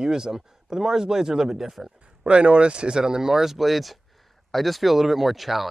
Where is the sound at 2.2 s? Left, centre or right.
Right; by 5.6 s centre.